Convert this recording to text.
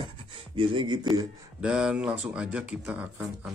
Biasanya gitu ya. Dan langsung aja kita akan.